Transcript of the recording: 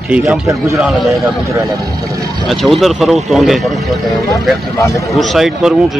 ठीक है। हम फिर गुजरांवाला जाएगा, गुजरांवाला। अच्छा, उधर फरोख्त होंगे? फरोख्त होते हैं उधर फैक्ट्री मालिक। उस साइड पर ऊँट।